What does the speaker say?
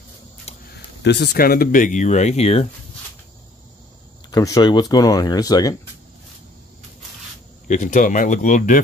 This is kind of the biggie right here. Come show you what's going on here in a second. You can tell it might look a little different.